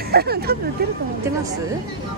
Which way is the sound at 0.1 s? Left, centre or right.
Right.